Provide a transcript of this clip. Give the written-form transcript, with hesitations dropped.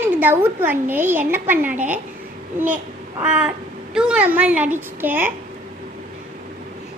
எனக்கு டவுட் வந்து என்ன பண்ணாரு, தூங்குற மாதிரி நடிச்சுட்டு.